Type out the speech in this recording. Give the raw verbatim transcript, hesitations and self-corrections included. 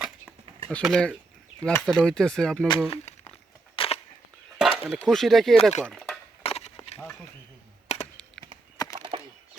আসলে রাস্তাটা হইতেছে, আপনাকে মানে খুশি রেখে এটা কর। হ্যাঁ, খুশি।